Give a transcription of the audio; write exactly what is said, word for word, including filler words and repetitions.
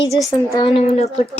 సంతానములో పుట్టి.